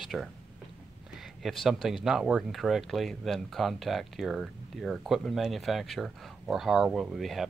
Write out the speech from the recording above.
If something's not working correctly, then contact your equipment manufacturer, or Harwell will be happy.